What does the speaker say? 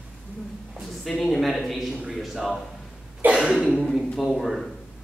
So sitting in meditation for yourself, really moving forward.